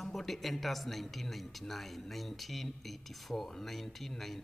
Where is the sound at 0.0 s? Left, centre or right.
Centre.